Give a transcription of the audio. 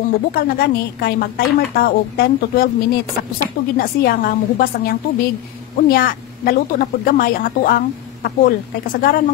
Mubukal na gani kay mag-timer ta og 10 to 12 minutes. Sakto-sakto gyud na siya nga muhubas ang iyang tubig. Unya naluto na pud gamay ang atoang tapol kay kasagaran.